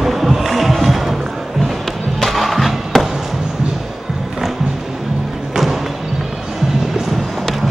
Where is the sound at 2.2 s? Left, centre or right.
Centre.